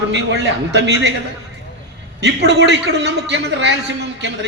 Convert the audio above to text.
మీ వాళ్ళే, అంత మీదే కదా. ఇప్పుడు కూడా ఇక్కడున్న ముఖ్యమంత్రి రాయలసీమ ముఖ్యమంత్రి.